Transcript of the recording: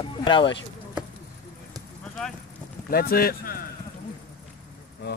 Grałeś. Plecy.